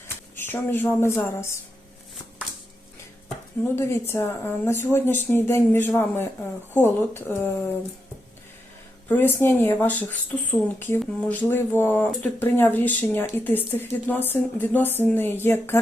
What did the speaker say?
Що між вами зараз? Ну, дивіться, на сьогоднішній день між вами холод, прояснення ваших стосунків. Можливо, хтось тут прийняв рішення йти з цих відносин. Відносини є.